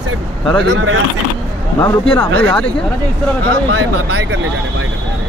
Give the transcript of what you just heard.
सारा जी मैम रुकिए ना, मैं यहाँ देखिए। बाय बाय करने जा रहे हैं, बाय करने जा रहे हैं।